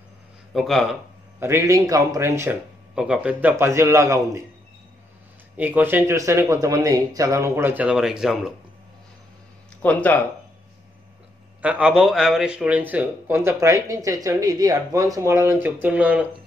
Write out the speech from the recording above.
ఒక reading comprehension ఒక పెద్ద పజిల్ లాగా ఉంది. ఈ క్వశ్చన్ చూస్తేనే కొంతమంది చదవను కూడా చదవరు ఎగ్జామ్లో. కొంత above average students కొంత ప్రయత్నించచ్చండి. ఇది అడ్వాన్స్ మోడల్ అని చెప్తున్నాను.